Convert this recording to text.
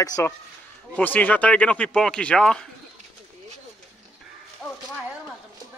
Só. O Russinho já tá erguendo o pipão aqui já, ó.